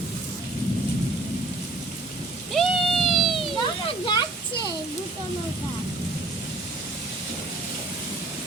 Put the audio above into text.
যাচ্ছে দুটো নৌকা।